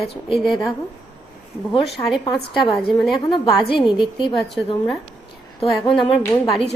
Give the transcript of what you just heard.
এই দেখো ভোর 5:30 বাজে, মানে এখনো বাজেনি, দেখতেই পাচ্ছ তোমরা। তো এখন আমার বোন বাড়ি।